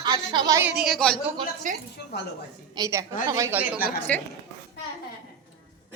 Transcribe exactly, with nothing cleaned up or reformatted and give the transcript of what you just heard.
আর সবাই এদিকে গল্প করছে। ভীষণ ভালোবাসি। এই দেখো, সবাই গল্প করছে।